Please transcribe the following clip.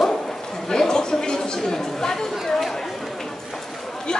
자리에 참석해 주시기 바랍니다.